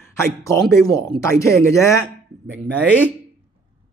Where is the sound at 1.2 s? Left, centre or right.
Centre.